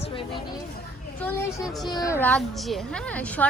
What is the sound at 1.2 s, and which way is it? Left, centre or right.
A woman's voice, centre.